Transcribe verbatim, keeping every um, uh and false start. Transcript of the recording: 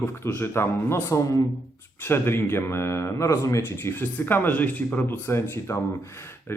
Którzy tam no, są przed ringiem, e, no rozumiecie, ci wszyscy kamerzyści, producenci, tam.